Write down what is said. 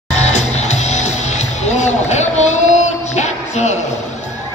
Well, hello, Jackson.